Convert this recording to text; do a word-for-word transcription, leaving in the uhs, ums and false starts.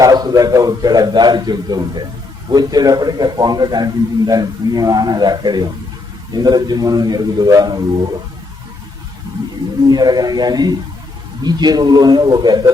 సరస్సు దాకా వచ్చాడు. ఆ దారి చెబుతూ ఉంటే వచ్చేటప్పటికి ఆ కొంగ కనిపించింది. దాని పుణ్యమా అని అది అక్కడే ఉంది. ఇంద్రద్యుమ్నుని ఎరుగుదువా నువ్వు? నేను ఎరగను కానీ ఈ చెరువులోనే ఒక పెద్ద.